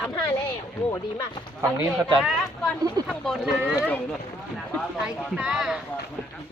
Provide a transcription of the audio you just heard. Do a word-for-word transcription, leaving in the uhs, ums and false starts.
ามห้าแล้ว โอ้ดีมาก ฝั่งนี้ครับอาจารย์ ก้อนหินข้างบนนะ ไปข้างหน้า